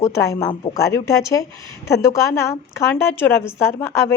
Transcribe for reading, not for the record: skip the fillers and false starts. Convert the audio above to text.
ત્રાહિમામ પુકારી ઉઠ્યા છે. ધંધુકાના ખાંડાચોરા વિસ્તારમાં આવેલ.